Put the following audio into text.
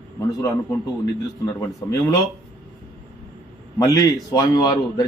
మనసులో అనుకుంటూ నిద్రిస్తున్నటువంటి సమయంలో మళ్ళీ స్వామివారు.